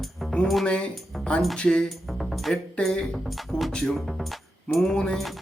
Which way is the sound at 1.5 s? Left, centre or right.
Centre.